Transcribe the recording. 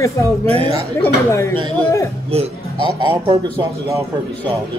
Sauce, man. They're gonna be like, man, what? Look, all-purpose sauce is all-purpose sauce.